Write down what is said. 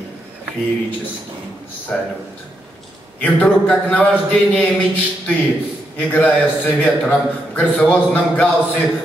Феерический салют. И вдруг, как наваждение мечты, играя с ветром в грациозном галсе.